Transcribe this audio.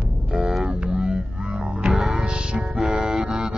I will be nice about it.